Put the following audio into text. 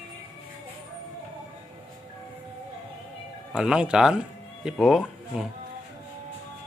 慢慢轉，一步。